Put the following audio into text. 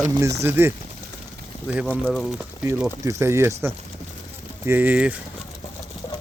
Mizlidir. Burada heyvanları bir il otlayıb yersən yeyib.